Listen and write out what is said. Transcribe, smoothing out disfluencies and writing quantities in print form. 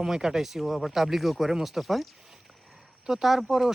সময় কাটাইছি। ও আবার তাবলিগও করে মোস্তফায়। তো তারপরে ওর